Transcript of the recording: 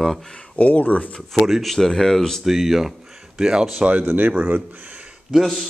Older footage that has the outside the neighborhood. This